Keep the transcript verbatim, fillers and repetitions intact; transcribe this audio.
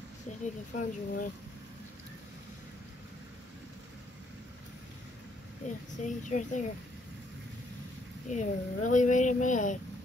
See if he can find you one. Yeah, see, he's right there. You really made him mad.